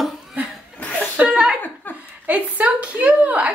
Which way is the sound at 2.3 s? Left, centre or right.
Right.